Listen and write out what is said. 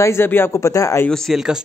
Guys अभी आपको पता है IOCL का।